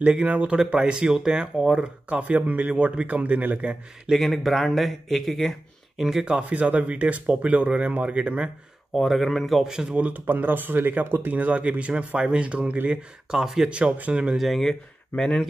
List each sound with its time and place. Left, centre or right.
0.0 s speech: right
4.1 s speech: centre
6.0 s speech: centre
6.5 s speech: right
8.9 s speech: centre
9.7 s speech: centre
9.9 s speech: right
11.3 s speech: right
12.9 s speech: centre
13.7 s speech: right
14.3 s speech: centre
15.1 s speech: centre